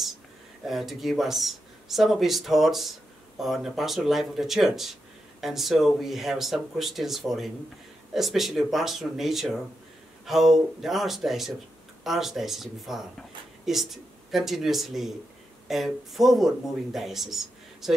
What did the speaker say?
To give us some of his thoughts on the pastoral life of the church. And so we have some questions for him, especially pastoral nature, how the Archdiocese of Imphal is continuously a forward-moving diocese. So.